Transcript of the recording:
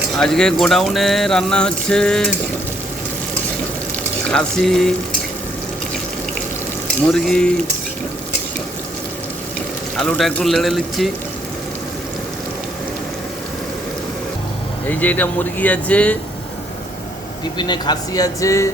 আজকে গোডাউনে রান্না হচ্ছে খাসি, মুরগি। আলুটা একটু লেড়ে নিচ্ছি। এই যে এটা মুরগি আছে, টিফিনে খাসি আছে।